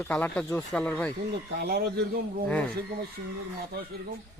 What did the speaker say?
কালারটা জোস কালার ভাই। সুন্দর কালারও যেরকম, রঙ সেরকম, সুন্দর মাথা সেরকম।